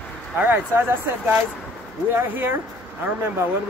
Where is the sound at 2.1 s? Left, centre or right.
Right.